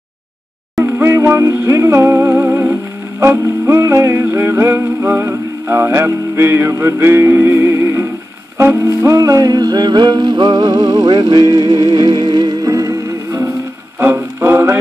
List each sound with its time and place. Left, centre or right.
1.0 s music: right
11.1 s music: right
13.9 s music: right